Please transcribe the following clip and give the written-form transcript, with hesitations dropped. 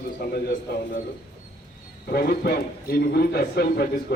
సమ్మె చేస్తా ఉన్నారు. ప్రభుత్వం దీని గురించి అస్సలు పట్టించుకో.